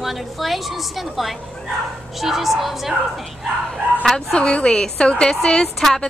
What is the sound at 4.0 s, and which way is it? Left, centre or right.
Speech, centre.